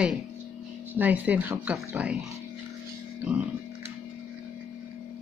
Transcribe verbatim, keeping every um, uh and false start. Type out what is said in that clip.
ไล่เส้นเขากลับไป